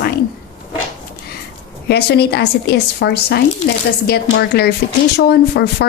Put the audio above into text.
Sign. Resonate as it is, fire sign. Let us get more clarification for fire.